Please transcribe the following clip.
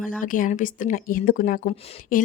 అలాగే అనిపిస్తున్నాయి. ఎందుకు నాకు?